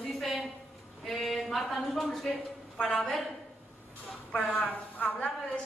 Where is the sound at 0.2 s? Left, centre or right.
Centre.